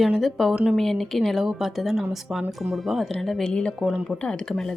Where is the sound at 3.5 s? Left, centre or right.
Centre.